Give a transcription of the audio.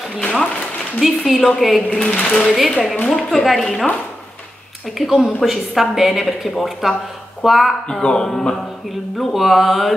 Di filo che è grigio, vedete che è molto carino e che comunque ci sta bene perché porta qua il blu.